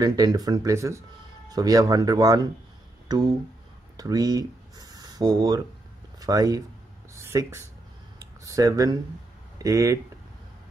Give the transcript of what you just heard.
In 10 different places. So we have 101, 2, 3, 4, 5, 6, 7, 8,